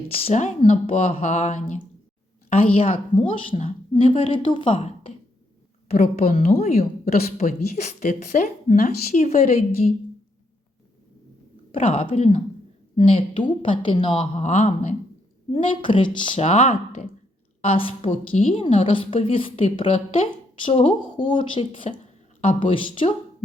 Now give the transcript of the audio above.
Надзвичайно погані. А як можна не вередувати? Пропоную розповісти це нашій вереді. Правильно, не тупати ногами, не кричати, а спокійно розповісти про те, чого хочеться або що.